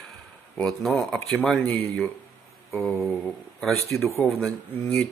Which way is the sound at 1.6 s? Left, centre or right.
Left.